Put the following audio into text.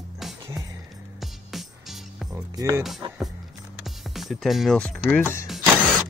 Okay, all good. Two 10 mil screws.